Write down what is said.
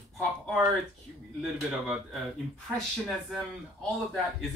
Pop art, a little bit of impressionism, all of that is.